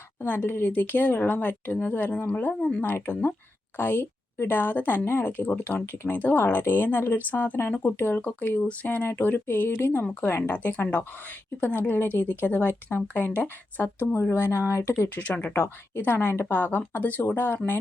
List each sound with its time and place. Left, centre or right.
0.2 s a woman's voice: left; by 2.8 s centre
2.8 s a woman's voice: left
6.1 s a woman's voice: left
15.1 s a woman's voice: left